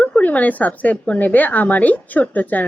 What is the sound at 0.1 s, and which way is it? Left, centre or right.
A woman's voice, left.